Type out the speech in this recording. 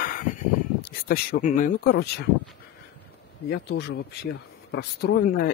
Истощенные. Ну, короче, я тоже вообще расстроенная.